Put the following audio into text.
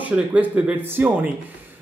Queste versioni.